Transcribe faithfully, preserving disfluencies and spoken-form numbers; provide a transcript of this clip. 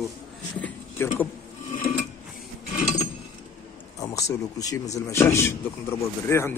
يركب، ها مغسول وكلشي، مازال ما شاحش. دوك نضربوه بالريح.